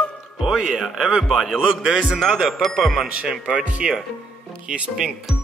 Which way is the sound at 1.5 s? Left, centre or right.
Right.